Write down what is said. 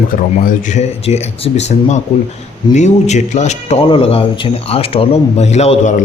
કરવામાં આવ્યું છે, જે એક્ઝિબિશનમાં કુલ 90 જેટલા સ્ટોલો લગાવેલ છે અને આ સ્ટોલો મહિલાઓ દ્વારા.